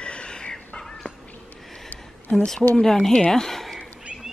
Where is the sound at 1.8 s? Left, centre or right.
Left.